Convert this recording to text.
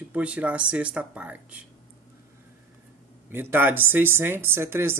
Depois tirar a sexta parte. Metade de 600 é 300.